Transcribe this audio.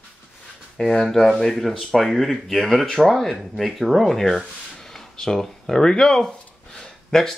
And maybe to inspire you to give it a try and make your own here. So there we go. Next.